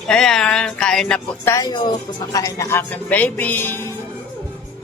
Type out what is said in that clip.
Ayan, kain na po tayo. Kumakain na aking baby.